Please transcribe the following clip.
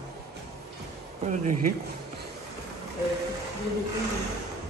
Coisa de rico. É, de rico.